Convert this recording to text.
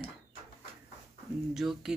जो कि।